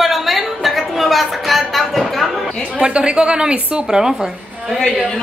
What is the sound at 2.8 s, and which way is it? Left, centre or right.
A woman's voice, right.